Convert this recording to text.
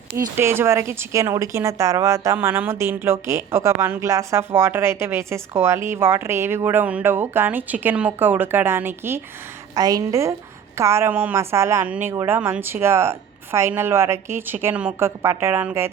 ఈ స్టేజ్ వరకు చికెన్ ఉడికిన తర్వాత మనము దీంట్లోకి ఒక 1 glass of water అయితే వేసేసుకోవాలి. ఈ వాటర్ ఏవి కూడా ఉండవు, కానీ చికెన్ ముక్క ఉడకడానికి అండ్ కారము మసాలా అన్నీ కూడా మంచిగా ఫైనల్ వరకు చికెన్ ముక్కకు పట్టడానికి అయితే.